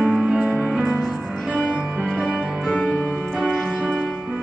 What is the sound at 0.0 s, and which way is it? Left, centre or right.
Music, centre.